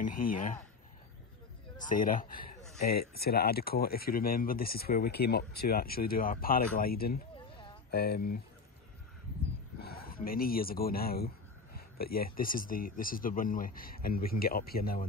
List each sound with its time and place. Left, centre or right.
0.0 s speech: left
1.8 s speech: left
9.8 s a sound: left
12.4 s speech: left